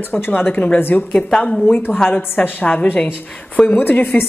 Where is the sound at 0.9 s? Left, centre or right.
Left.